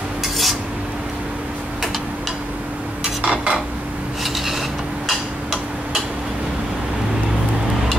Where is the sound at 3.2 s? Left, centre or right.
Right.